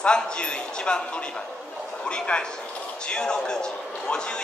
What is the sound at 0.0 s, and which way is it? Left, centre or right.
A man's voice, centre.